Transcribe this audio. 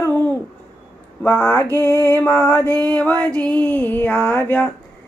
વાગે મહાદેવજી આવ્યા.